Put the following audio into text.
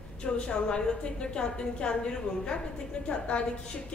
Çalışanlar ya da teknokentlerin kendileri bulunacak ve teknokentlerdeki şirket.